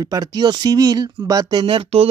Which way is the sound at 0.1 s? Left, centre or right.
Right.